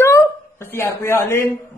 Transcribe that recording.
Sa CR ko ya halin.